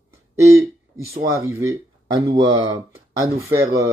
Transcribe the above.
Et ils sont arrivés à nous faire.